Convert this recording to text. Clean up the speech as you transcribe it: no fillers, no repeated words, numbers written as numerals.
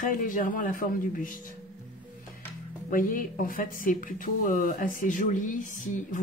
Très légèrement la forme du buste. Vous voyez, en fait, c'est plutôt assez joli si vous